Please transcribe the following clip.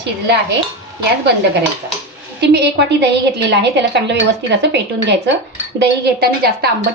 शिजलं आहे, गॅस बंद करायचा. इथे मी एक वाटी दही घेतलेलं आहे, त्याला चांगलं व्यवस्थित असं फेटून घ्यायचं. दही घेताना जास्त आंबट.